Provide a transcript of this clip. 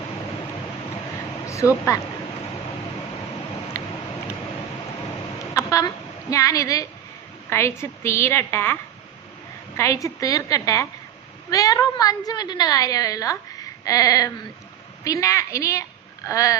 Super. അപ്പം ഞാനിത് കഴിച്ച് തീരട്ടെ, കഴിച്ച് തീർക്കട്ടെ. വെറും 5 മിനിറ്റിന്റെ കാര്യമല്ലോ. പിന്നെ ഇനി.